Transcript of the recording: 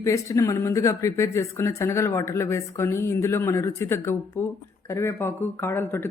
పేస్ట్ని మనం ముందుగా ప్రిపేర్ చేసుకున్న శనగల వాటర్లో వేసుకొని ఇందులో మన రుచి తగ్గ ఉప్పు, కరివేపాకు కాడలతోటి.